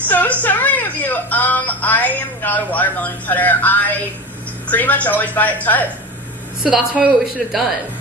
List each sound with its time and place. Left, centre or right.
0.1 s a woman's voice: left
6.6 s a woman's voice: centre